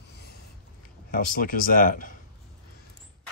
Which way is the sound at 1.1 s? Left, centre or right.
Left.